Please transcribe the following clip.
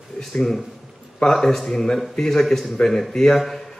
Στην Πίζα και στην Βενετία.